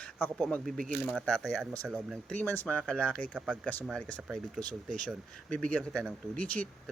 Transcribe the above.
Ako po magbibigay ng mga tatayaan mo sa loob ng 3 months, mga kalaki, kapag ka sumali ka sa private consultation. Bibigyan kita ng 2 digit,